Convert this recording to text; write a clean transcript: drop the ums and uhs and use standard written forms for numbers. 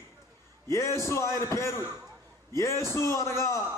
యేసు ఆయన పేరు. యేసు అనగా